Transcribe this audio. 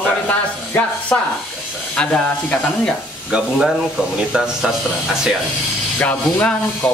Komunitas Gaksa. Ada singkatannya nggak? Gabungan Komunitas Sastra ASEAN. Gabungan.